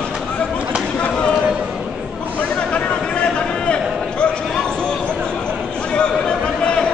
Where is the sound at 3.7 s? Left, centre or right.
Left.